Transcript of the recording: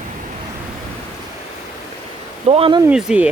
Doğanın müziği.